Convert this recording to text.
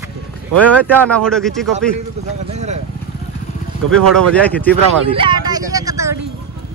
اوئے اوئے، دھیان نال فوٹو کھچی گوپی۔ گوپی، فوٹو ودھیا کھچی بھراواں دی۔